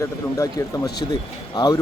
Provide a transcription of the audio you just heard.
ഉണ്ടാക്കിയെടുത്ത മസ്ജിദ് ആ ഒരു.